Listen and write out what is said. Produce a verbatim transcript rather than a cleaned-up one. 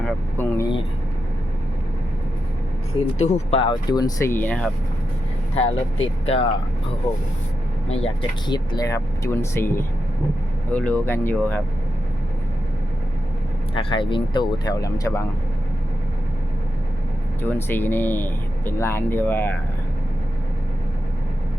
ครับพรุ่งนี้ คืนตู้เปล่าจูนสี่นะครับ ถ้ารถติดก็ โอ้โห ไม่อยากจะคิดเลยครับ จูนสี่รู้ๆกันอยู่ครับ ถ้าใครวิ่งตู้แถวแหลมฉบัง จูนสี่นี่เป็นร้านที่ว่า